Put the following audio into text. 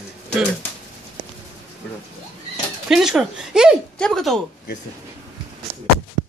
Finish করো। এই যাবে কোথাও। গেছে।